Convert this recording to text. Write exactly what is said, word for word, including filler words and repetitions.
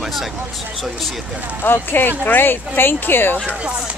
My segments, so you'll see it there. Okay, great. Thank you. Sure.